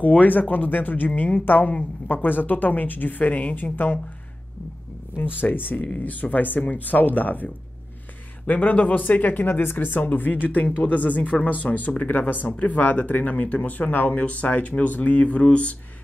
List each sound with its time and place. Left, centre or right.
0.0 s speech: left
5.4 s speech: left